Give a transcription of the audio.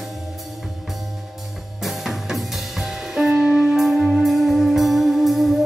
(no speech)